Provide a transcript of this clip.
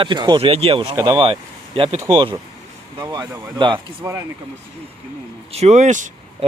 Я підходжу, я девушка, давай. Я підходжу. Давай, давай, Да. давай. Такі з варениками сижу, ну. Чуєш?